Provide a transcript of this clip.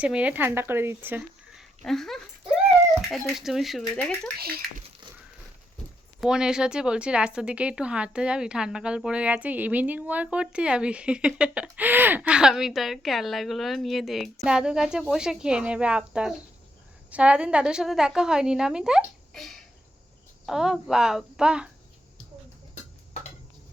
মেরে ঠান্ডা করে দিচ্ছে। দুষ্টুমি শুরু, দেখেছো? বোন এসেছে, বলছি রাস্তার দিকে একটু হাঁটতে যাবি, ঠান্ডাকাল পড়ে গেছে, ইভিনিং ওয়াক করতে যাবি। আমি তার খেলনাগুলো নিয়ে দেখছি। দাদুর কাছে বসে খেয়ে নেবে আবদার। সারাদিন দাদুর সাথে দেখা হয়নি না আমি তাই? ও বাবা।